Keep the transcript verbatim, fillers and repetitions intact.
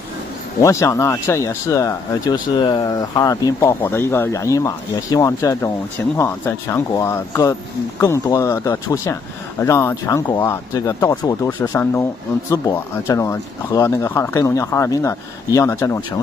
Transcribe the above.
我想呢，这也是呃，就是哈尔滨爆火的一个原因嘛。也希望这种情况在全国各更多的出现，让全国啊这个到处都是山东嗯淄博啊这种和那个哈黑龙江哈尔滨的一样的这种城。